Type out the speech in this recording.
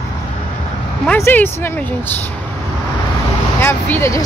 Mas é isso, né, minha gente? É a vida de